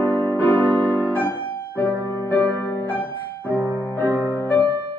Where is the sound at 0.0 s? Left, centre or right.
Left.